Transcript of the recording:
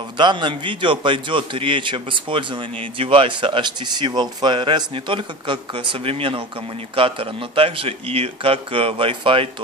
В данном видео пойдет речь об использовании девайса HTC Wildfire S не только как современного коммуникатора, но также и как Wi-Fi.